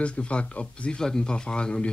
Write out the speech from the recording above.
Gefragt, ob Sie vielleicht ein paar Fragen an die